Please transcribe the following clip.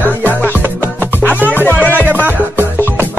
Iyagwa. Asị ya dịkwara gị mma.